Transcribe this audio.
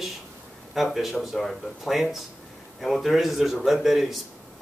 Not fish, I'm sorry, but plants. And what there is is there's a red bed of these.